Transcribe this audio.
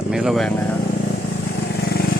ไม่ระแวงนะฮะ